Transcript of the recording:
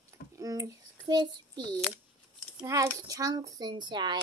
And it's crispy. It has chunks inside.